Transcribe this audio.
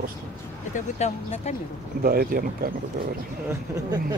Просто. Это вы там на камеру? Да, это я на камеру говорю.